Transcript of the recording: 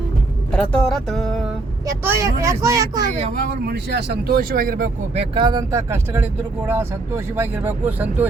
ರಥೋ ರಥೋ. ಯಾಕೋ ಯಾಕೋ ಯಾಕೋ. ಯಾವಾಗಲೂ ಮನುಷ್ಯ ಸಂತೋಷವಾಗಿರ್ಬೇಕು. ಬೇಕಾದಂಥ ಕಷ್ಟಗಳಿದ್ರು ಕೂಡ ಸಂತೋಷವಾಗಿರ್ಬೇಕು. ಸಂತೋಷ.